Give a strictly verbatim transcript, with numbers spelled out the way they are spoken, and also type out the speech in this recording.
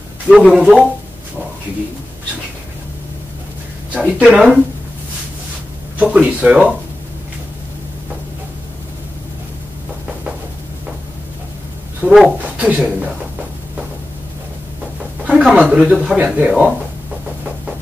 이 경우도 어, 격이 성립됩니다. 자, 이때는 조건이 있어요. 서로 붙어 있어야 된다. 한 칸만 떨어져도 합이 안 돼요.